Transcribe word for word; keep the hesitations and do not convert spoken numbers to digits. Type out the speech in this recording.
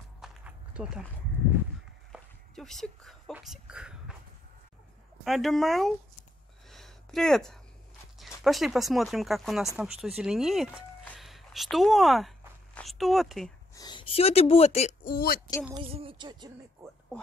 Кто там? Тюфсик, Фоксик. Адамау. Привет. Пошли посмотрим, как у нас там что зеленеет. Что? Что ты? Все ты, боты. Вот ты мой замечательный кот. О.